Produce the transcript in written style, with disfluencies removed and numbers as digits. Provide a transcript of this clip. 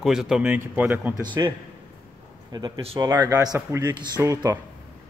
Coisa também que pode acontecer é da pessoa largar essa polia aqui solta, ó.